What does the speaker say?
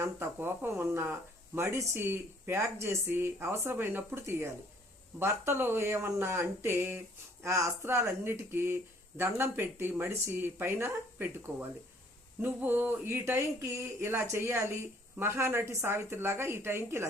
ఎంత కోపం ఉన్నా మడిసి ప్యాక్ చేసి అవసరమైనప్పుడు తీయాలి. భర్తలు ఏమన్నా అంటే ఆ అస్త్రాలన్నిటికీ దండం పెట్టి మడిసి పైన పెట్టుకోవాలి. నువ్వు ఈ టైంకి ఇలా చెయ్యాలి, మహానటి సావిత్రిలాగా ఈ టైంకి ఇలా.